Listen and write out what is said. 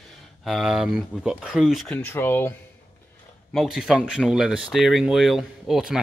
We've got cruise control, multifunctional leather steering wheel, automatic.